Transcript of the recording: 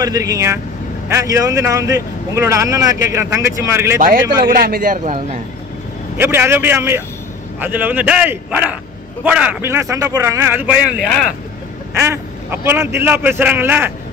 இருந்திருக்கீங்க? இதை வந்து நான் வந்து உங்களோட அண்ணனா கேட்கிறேன், தங்கச்சிமார்களே, பயத்துல கூட அமைதியா இருக்கலாம். எப்படி அது எப்படி அதுல வந்து டேய் வாடா போடா அப்படின்லாம் சண்டை போடுறாங்க, அது பயம் இல்லையா? அப்போல்லாம் தில்லா பேசுறாங்கல்ல.